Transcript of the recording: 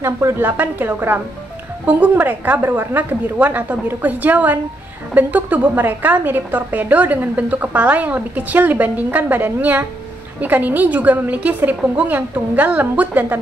68 kg. Punggung mereka berwarna kebiruan atau biru kehijauan. Bentuk tubuh mereka mirip torpedo dengan bentuk kepala yang lebih kecil dibandingkan badannya. Ikan ini juga memiliki sirip punggung yang tunggal, lembut, dan tanpa